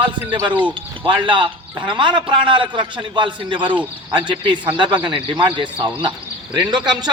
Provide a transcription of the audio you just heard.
ఇవ్వాల్సిందెవరు, వాళ్ళ ధనమాన ప్రాణాలకు రక్షణ ఇవ్వాల్సిందెవరు అని చెప్పి సందర్భంగా నేను డిమాండ్ చేస్తా ఉన్నా. రెండో అంశం.